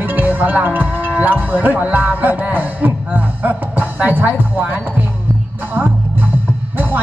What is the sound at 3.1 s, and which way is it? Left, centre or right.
Speech, right.